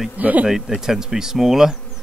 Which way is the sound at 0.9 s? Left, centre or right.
Centre.